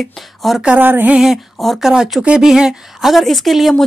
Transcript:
और करा रहे हैं और करा चुके भी हैं। अगर इसके लिए मुझे